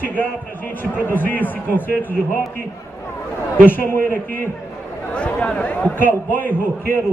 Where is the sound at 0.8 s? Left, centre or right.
Left.